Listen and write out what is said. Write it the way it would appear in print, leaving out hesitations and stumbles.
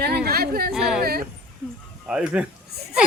అయిపోయింది.